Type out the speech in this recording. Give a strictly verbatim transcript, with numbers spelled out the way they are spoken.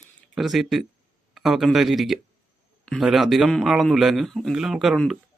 ഒരു സീറ്റ് അവർക്ക് എന്തായാലും ഇരിക്കാം. എന്തായാലും അധികം ആളൊന്നുമില്ല, എങ്കിലും ആൾക്കാരുണ്ട്.